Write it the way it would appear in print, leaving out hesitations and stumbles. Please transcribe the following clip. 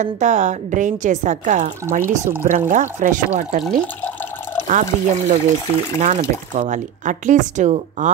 అంతా డ్రైన్ చేశాక మళ్ళీ శుభ్రంగా ఫ్రెష్ వాటర్ని ఆ బియ్యంలో వేసి నానబెట్టుకోవాలి. At least.